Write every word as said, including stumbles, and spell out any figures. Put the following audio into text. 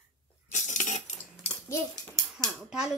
ये हाँ उठा लो।